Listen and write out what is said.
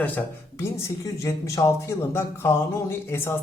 Arkadaşlar 1876 yılında Kanuni Esas.